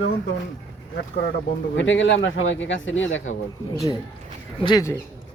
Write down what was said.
যখন তখন অ্যাড করাটা বন্ধ করে। ফেটে গেলে আমরা সবাইকে কাছে নিয়ে দেখাবো। জি জি জি।